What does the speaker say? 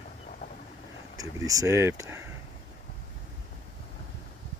Activity saved.